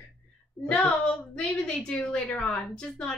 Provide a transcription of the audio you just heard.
No, maybe they do later on. Just not.